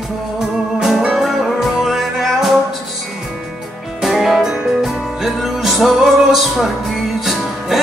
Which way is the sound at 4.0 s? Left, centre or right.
Centre.